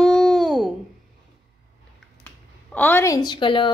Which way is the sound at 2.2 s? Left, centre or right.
Centre.